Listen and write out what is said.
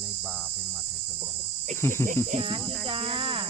ในบาไปมัดให้เพิ่นบ่ จ้า